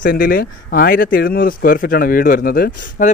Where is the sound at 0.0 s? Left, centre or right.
Left.